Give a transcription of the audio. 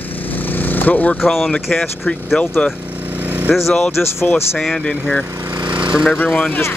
It's what we're calling the Cache Creek Delta. This is all just full of sand in here from everyone just